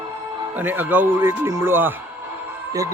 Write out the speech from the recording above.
અને અગાઉ એક લીમડો, આ એક.